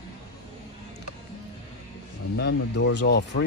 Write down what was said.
And then the door's all free.